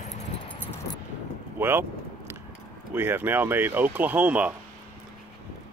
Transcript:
Well, we have now made Oklahoma.